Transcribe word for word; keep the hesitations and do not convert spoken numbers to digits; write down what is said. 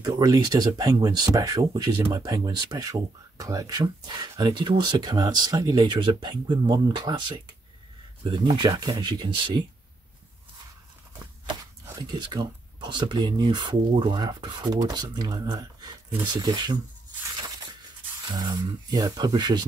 It got released as a Penguin Special, which is in my Penguin Special collection, and it did also come out slightly later as a Penguin Modern Classic with a new jacket, as you can see. I think it's got possibly a new forward or after forward, something like that in this edition. Um, yeah, publisher's